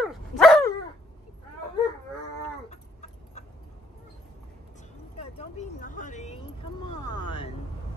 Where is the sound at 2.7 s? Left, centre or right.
Left.